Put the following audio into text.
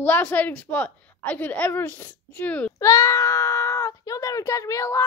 Last hiding spot I could ever choose. Ah! You'll never catch me alive!